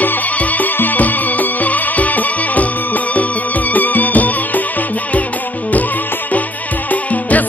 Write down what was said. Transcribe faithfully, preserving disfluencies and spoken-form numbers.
يا.